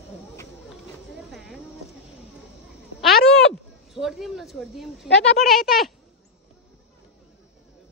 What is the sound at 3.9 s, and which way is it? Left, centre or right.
Speech, centre.